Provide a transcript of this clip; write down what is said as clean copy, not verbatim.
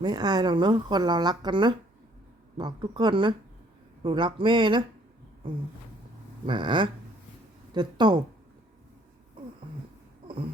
ไม่อายหรอกเนอะคนเรารักกันนะ บอกทุกคนนะ หนูรักแม่นะ หมา จะตบ